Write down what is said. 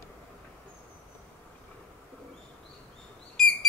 (no speech)